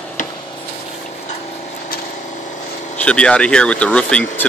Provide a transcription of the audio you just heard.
Should be out of here with the roofing